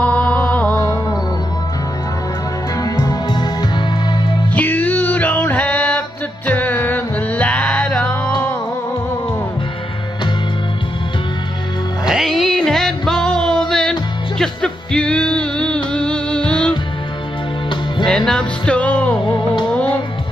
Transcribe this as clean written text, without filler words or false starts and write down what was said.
You don't have to turn the light on. I ain't had more than just a few, and I'm stoned.